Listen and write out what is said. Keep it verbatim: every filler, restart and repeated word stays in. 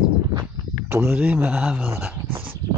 Bloody marvellous.